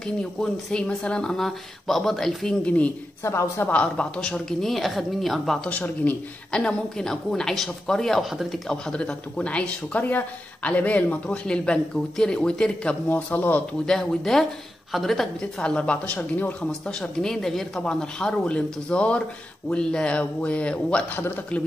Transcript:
يكون سي مثلا أنا بقبض 2000 جنيه، 7 و7 14 جنيه، اخد مني 14 جنيه. أنا ممكن أكون عايشه في قرية، أو حضرتك تكون عايش في قرية، على بال ما تروح للبنك وتركب مواصلات وده وده، حضرتك بتدفع ال 14 جنيه وال 15 جنيه، ده غير طبعا الحر والانتظار ووقت حضرتك اللي.